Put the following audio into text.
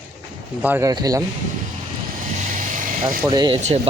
Burger খেলাম। তারপরে হচ্ছে।